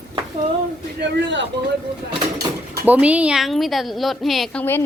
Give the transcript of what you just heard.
โอ้พี่เลือกบ่เฮ้ยบุญ บ่มีหยังมีแต่รถแห่กลางเว้น